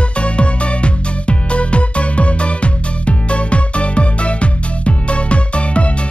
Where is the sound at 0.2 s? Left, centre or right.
Left.